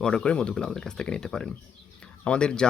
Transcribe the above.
Order করে মধুগুলো আমাদের কাছ থেকে নিতে পারেন। আমাদের যা।